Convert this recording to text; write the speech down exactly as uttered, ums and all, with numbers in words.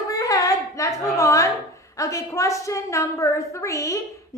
Over your head. Let's move on. Okay, question number three.